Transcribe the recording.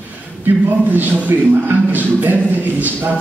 Più volte si sofferma anche sul verde e gli spazi.